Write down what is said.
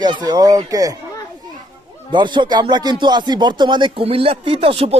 আছে, ওকে। দর্শক, আমরা কিন্তু আছি বর্তমানে কুমিল্লা তিতাস।